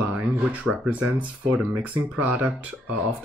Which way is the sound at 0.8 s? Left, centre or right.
Right.